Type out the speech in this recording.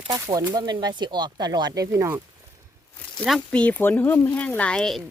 ถ้าฝนบ่แม่นว่าสิออกตลอดเด้พี่น้อง ลางปีฝนหึมแห้งหลาย